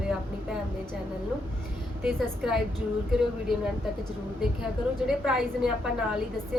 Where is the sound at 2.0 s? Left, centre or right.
Centre.